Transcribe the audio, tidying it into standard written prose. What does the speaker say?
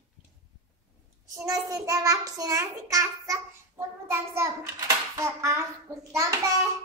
Și noi suntem vaccinați ca să nu putem să ascultăm pe.